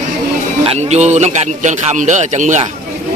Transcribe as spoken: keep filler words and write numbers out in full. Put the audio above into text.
อันอยู่น้ำกันจนคำเด้อจังเมื่อ